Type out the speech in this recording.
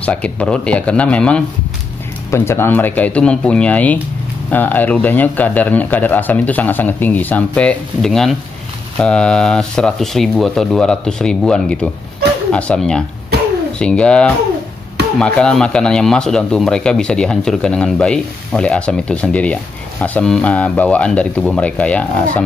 Sakit perut ya, karena memang pencernaan mereka itu mempunyai air ludahnya kadar asam itu sangat-sangat tinggi, sampai dengan 100.000 atau 200 ribuan gitu asamnya, sehingga makanan-makanan yang masuk dalam tubuh mereka bisa dihancurkan dengan baik oleh asam itu sendiri ya, asam bawaan dari tubuh mereka ya, asam.